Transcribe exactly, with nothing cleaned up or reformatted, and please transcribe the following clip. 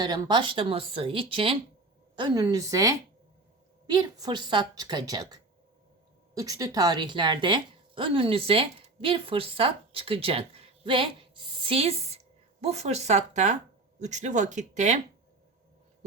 Başlaması için önünüze bir fırsat çıkacak. Üçlü tarihlerde önünüze bir fırsat çıkacak ve siz bu fırsatta, üçlü vakitte.